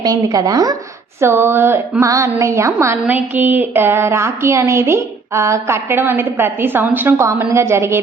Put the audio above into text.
అయిపోయింది కదా. సో మా అన్నయ్యకి రాఖీ అనేది కట్టడం అనేది ప్రతి సంవత్సరం కామన్గా జరిగేది.